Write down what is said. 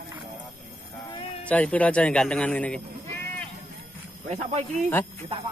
Coy, piro coy gantengan ngene iki? Wes apa iki? Hah?